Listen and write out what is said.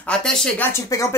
Até chegar tinha que pegar um